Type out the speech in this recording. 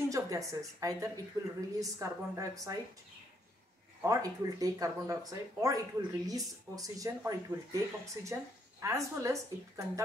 Of gases, either it will release carbon dioxide or it will take carbon dioxide, or it will release oxygen or it will take oxygen, as well as it conducts.